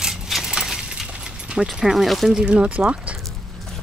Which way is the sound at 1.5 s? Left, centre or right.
Centre.